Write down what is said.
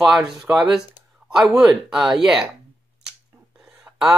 500 subscribers, I would. Yeah.